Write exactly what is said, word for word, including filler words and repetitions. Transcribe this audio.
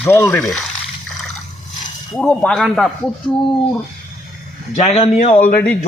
জল দেবে। পুরো বাগানটা প্রচুর জায়গা নিয়ে অলরেডি।